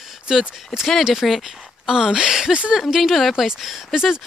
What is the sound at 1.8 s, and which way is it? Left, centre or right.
Speech, centre.